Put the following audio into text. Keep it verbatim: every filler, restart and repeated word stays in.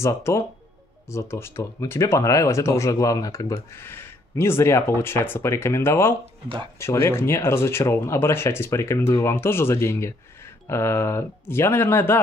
За то, за то, что, ну, тебе понравилось, это Да. уже главное, как бы. Не зря, получается, порекомендовал. Да. Человек не разочарован. Обращайтесь, порекомендую вам тоже за деньги. Э, Я, наверное, да.